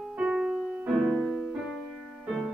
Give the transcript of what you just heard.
(no speech)